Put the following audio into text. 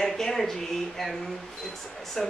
Energy, and it's so.